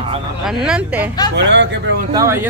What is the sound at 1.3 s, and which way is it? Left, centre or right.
Speech, right.